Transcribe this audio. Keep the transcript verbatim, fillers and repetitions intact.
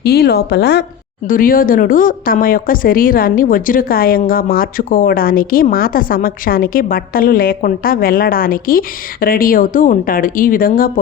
ఈ లోపల దుర్యోధనుడు తమ యొక్క శరీరాన్ని వజ్రకాయంగా మార్చుకోవడానికి మాత సమక్షానికి బట్టలు లేకుండా వెళ్ళడానికి రెడీ అవుతూ ఉంటాడు. ఈ విధంగా.